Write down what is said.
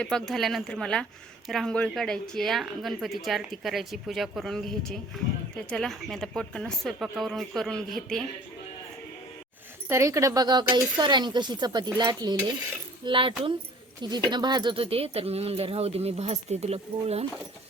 स्वयंपाक झाल्यानंतर मला रांगोळी काढायची, या गणपतीची आरती करायची, पूजा करून घ्यायची. तर चला, मी आता पटकन स्वयंपाकावरून करून घेते. तर इकडे बघा, काही सरांनी कशी चपाती लाटलेली, लाटून तिची तिनं भाजत होते. तर मी म्हणलं, राहू दे, मी भाजते तुला पोळण.